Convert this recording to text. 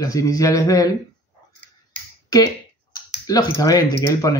Las iniciales de él, que lógicamente que él pone.